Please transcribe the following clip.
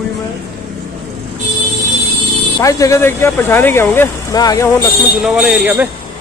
भाई जगह देख के पहचाने क्या होंगे, मैं आ गया हूँ लक्ष्मण झूला वाले एरिया में।